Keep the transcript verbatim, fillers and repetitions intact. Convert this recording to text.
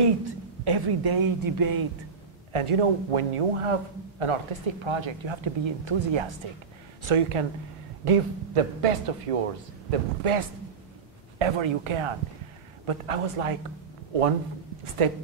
Every day debate. And you know, when you have an artistic project, you have to be enthusiastic so you can give the best of yours, the best ever you can. But I was like one step.